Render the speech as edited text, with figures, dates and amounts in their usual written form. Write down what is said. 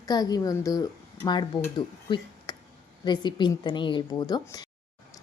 ಕ್ವಿಕ್ಕಾಗಿ ಒಂದು ಮಾಡಬಹುದು, quick recipe ಅಂತಲೇ ಹೇಳ್ಬೋದು.